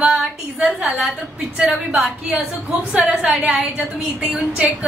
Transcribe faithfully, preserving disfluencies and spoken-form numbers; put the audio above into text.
Teaser झाला तर picture अभी बाकी आहे. असं खूप साऱ्या साड्या आहेत ज्या तुम्ही इथे येऊन चेक.